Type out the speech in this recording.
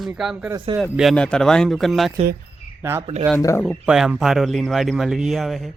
Mummy કામ કરે છે, બેને અત્યારે વાહિંદુ કરી નાખે ને આપણે અંદર પપ્પા આમ ભારો લઈને વાડીમાં લેવી આવે છે.